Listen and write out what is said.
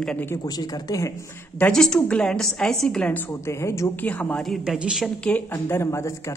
करने की कोशिश करते हैं। डाइजेस्टिव ग्लैंड्स ऐसी ग्लैंड्स होते हैं जो कि हमारी डाइजेशन के अंदर मदद करते।